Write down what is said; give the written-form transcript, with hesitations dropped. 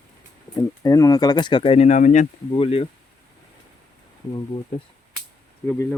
Ayan mga kalakas, kakainin namin yan. Buli oh. Mga butas. Kabila.